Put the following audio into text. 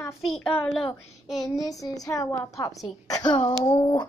My feet are low, and this is how I popsicle.